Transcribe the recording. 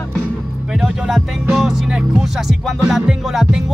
Pero yo la tengo sin excusas y cuando la tengo, la tengo.